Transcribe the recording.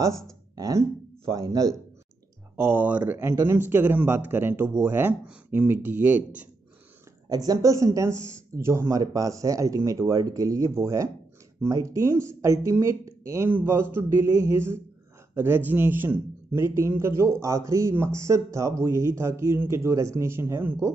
Last and final. और antonyms की अगर हम बात करें तो वो है immediate. Example sentence जो हमारे पास है अल्टीमेट वर्ड के लिए वो है my team's ultimate aim was to delay his resignation. मेरी टीम का जो आखिरी मकसद था वो यही था कि उनके जो रेजिग्नेशन है उनको।